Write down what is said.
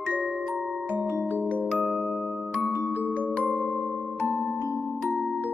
(no speech)